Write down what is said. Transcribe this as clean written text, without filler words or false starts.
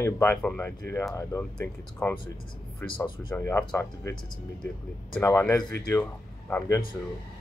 You buy from Nigeria, I don't think it comes with free subscription. You have to activate it immediately. In our next video, I'm going to